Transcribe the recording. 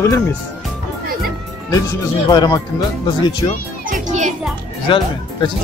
Bilir miyiz? Ne düşünüyorsunuz bayram hakkında? Nasıl geçiyor? Çok iyi. Güzel mi? Kaçıncı